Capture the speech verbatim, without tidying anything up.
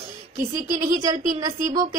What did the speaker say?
किसी की नहीं चलती नसीबों के।